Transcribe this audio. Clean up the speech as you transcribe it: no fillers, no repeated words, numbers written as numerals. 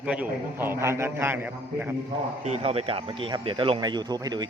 ก็อยู่หอพระด้านข้างเนี่ยครับนะครับ ที่เข้าไปกราบเมื่อกี้ครับ เดี๋ยวจะลงใน YouTube ให้ดูอีก